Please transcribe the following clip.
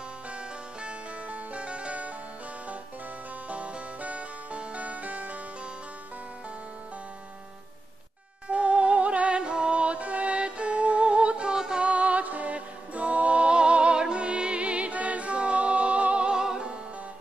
Ora è notte, tutto tace, dormi tesor.